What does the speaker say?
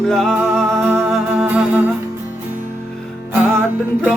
ลา อาจเป็นเพราะ